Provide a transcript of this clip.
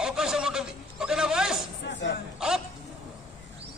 అవకాశం ఉంటుంది. ఓకేనా బాయ్స్? అప్.